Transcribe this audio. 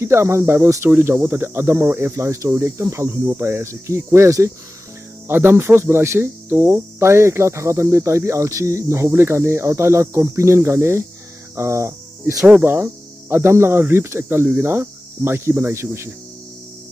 Ketia aman Bible story te jabo, tate Adam aro Eve laga story te ekdam bhal hunibo pari ase. Ki koi ase, Adam first banaise, to tai ekla thaka time te tai bi alsi nohobole karne, aro tai la companion karne, Isor ba Adam laga ribs ekta lui kena maiki banaise koise.